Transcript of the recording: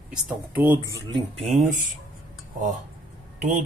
Estão todos limpinhos, ó, todos.